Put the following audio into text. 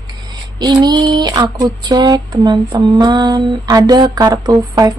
Ini aku cek teman-teman, ada kartu Five.